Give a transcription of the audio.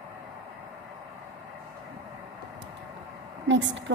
Next.